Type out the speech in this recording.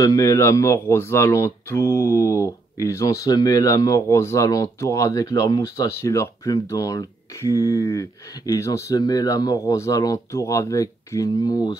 Semé la mort aux alentours. Ils ont semé la mort aux alentours avec leurs moustaches et leurs plumes dans le cul. Ils ont semé la mort aux alentours avec une mousse.